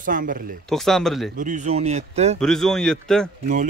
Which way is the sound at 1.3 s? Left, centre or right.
Right.